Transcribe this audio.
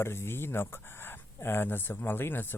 Барвінок, малий.